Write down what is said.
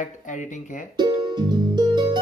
Editing के है।